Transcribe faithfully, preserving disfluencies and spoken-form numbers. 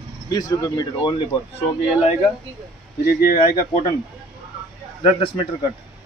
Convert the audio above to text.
बीस रुपये metre only for सौ की एल आएगा। फिर एक ये आएगा कॉटन, दस दस मीटर कट।